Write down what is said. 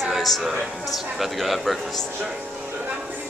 Today, so I'm just about to go have breakfast.